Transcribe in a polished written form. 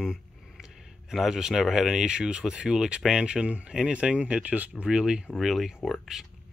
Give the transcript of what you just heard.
And I've just never had any issues with fuel expansion, anything. It just really, really works.